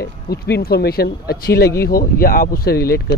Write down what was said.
कुछ भी इंफॉर्मेशन अच्छी लगी हो या आप उससे रिलेट कर।